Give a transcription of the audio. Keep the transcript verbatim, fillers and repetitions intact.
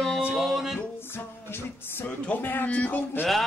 Betäubung.